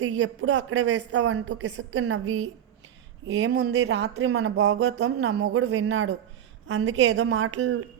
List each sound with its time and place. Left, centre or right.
0.0 s speech: right